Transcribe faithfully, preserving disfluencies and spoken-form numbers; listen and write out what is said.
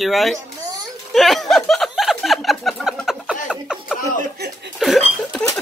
Right?